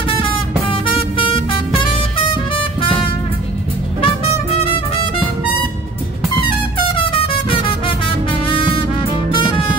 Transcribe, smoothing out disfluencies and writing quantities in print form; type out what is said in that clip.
(no speech)